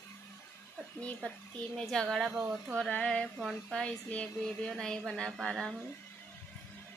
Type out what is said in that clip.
पत्नी पति में झगड़ा बहुत हो रहा है फ़ोन पर, इसलिए वीडियो नहीं बना पा रहा हूँ।